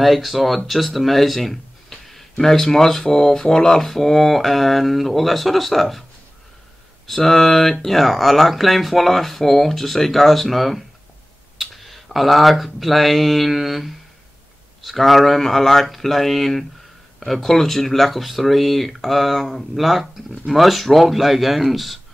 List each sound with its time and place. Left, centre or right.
0.0 s speech: centre
7.1 s speech: centre